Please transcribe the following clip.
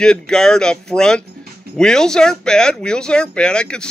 Skid guard up front. Wheels aren't bad. Wheels aren't bad. I could